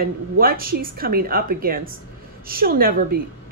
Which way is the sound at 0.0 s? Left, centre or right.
Right.